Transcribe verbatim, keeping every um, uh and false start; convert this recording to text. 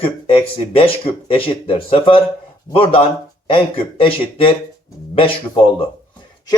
Küp eksi beş küp eşittir sıfır. Buradan n küp eşittir beş küp oldu.